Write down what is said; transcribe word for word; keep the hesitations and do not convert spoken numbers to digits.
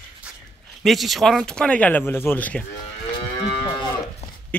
Nechinchi qorin tuqqan ekanlar bular, Zolishka?